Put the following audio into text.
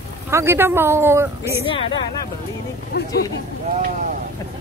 Oh, kita mau. Ini ada anak beli ini. Lucu ini.